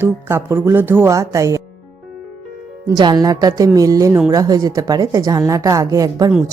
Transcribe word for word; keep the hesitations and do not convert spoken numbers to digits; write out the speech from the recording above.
কাপড়গুলো ধোয়া, তাই জানলাটাতে মেললে নোংরা হয়ে যেতে পারে, তাই জানলাটা আগে একবার মুছে।